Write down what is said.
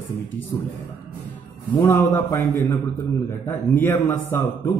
Proximity சொல்லுகிறார். மூணாவதா point என்ன கொடுத்துருங்கன்னு கேட்டால், nearness of to.